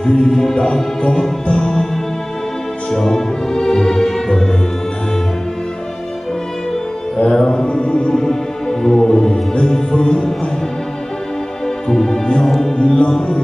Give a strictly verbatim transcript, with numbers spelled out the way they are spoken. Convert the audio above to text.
Vì đã có ta trong cuộc đời này. Em ngồi đây với anh, cùng nhau lắng.